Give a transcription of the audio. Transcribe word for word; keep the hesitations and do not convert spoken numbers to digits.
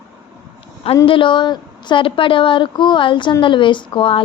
అందులో సరిపడే వరకు అలసందలు వేసుకోవాలి.